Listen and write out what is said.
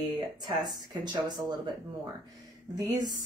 Test can show us a little bit more. These